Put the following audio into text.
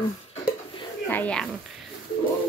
Sayang.